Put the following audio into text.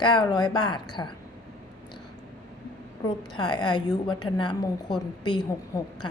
900 บาทค่ะ รูปถ่ายอายุวัฒนมงคลปี 66 ค่ะ